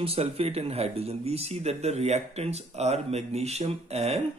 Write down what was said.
Sulfate and hydrogen. We see that the reactants are magnesium and